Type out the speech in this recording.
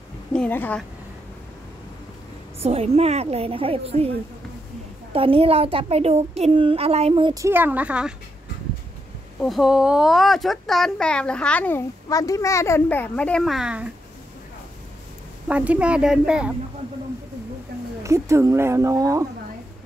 นี่นะคะ สวยมากเลยนะคะ FC ตอนนี้เราจะไปดูกินอะไรมื้อเที่ยงนะคะ โอ้โห ชุดเดินแบบเหรอคะนี่ วันที่แม่เดินแบบไม่ได้มา วันที่แม่เดินแบบ นครพนมคิดถึงลูกจังเลย คิดถึงแล้วเนาะ